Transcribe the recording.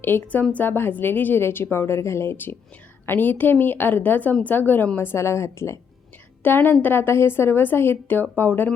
1 चमचा भाजलेली जिऱ्याची पावडर घालायची आणि इथे मी अर्धा चमचा गरम मसाला घातला आहे. त्यानंतर आता हे सर्व साहित्य पावडर.